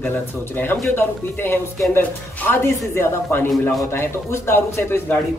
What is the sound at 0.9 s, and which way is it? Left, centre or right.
A man's voice, left.